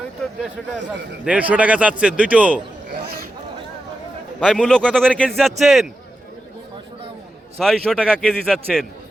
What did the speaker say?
150 টাকা চাচ্ছেন দুটো। ভাই মূল্য কত করে কেজি চাচ্ছেন? 600 টাকা কেজি চাচ্ছেন।